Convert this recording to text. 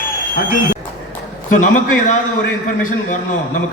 Arjun. So நமக்கு ஏதாவது ஒரு இன்ஃபர்மேஷன் வரணும், நம்ம.